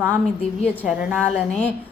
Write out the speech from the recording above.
స్వామి దివ్య చరణాలనే.